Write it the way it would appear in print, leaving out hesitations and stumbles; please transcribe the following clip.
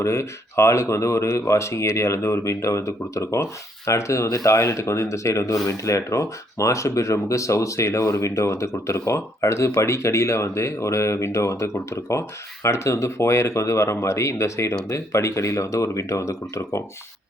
ஒரு ஹாலுக்கு வந்து ஒரு வாஷிங் ஏரியாவிலேருந்து ஒரு விண்டோ வந்து கொடுத்துருக்கோம். அடுத்தது வந்து டாய்லெட்டுக்கு வந்து இந்த சைடு வந்து ஒரு வென்டிலேட்டரும், மாஸ்டர் பெட்ரூமுக்கு சவுத் சைடில் ஒரு விண்டோ வந்து கொடுத்துருக்கோம். அடுத்தது படிக்கடியில் வந்து ஒரு விண்டோ வந்து கொடுத்துருக்கோம். அடுத்து வந்து ஃபோயருக்கு வந்து வர மாதிரி இந்த சைடு வந்து படிக்கடியில் வந்து ஒரு விண்டோ வந்து கொடுத்துருக்கோம்.